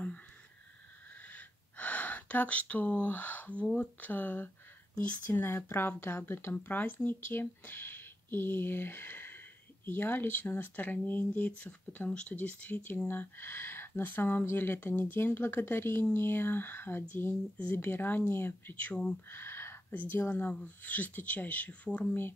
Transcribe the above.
Так что вот истинная правда об этом празднике. И я лично на стороне индейцев, потому что действительно на самом деле это не день благодарения, а день забирания, причем сделано в жесточайшей форме.